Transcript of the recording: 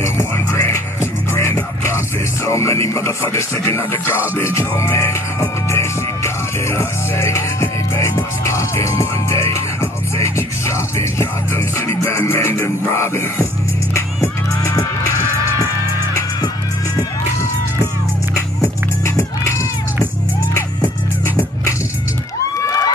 1 grand, 2 grand, I profit. So many motherfuckers taking out the garbage. Oh man, oh damn, she got it. I say, hey babe, what's poppin'? One day I'll take you shopping. Gotham City, Batman and Robin.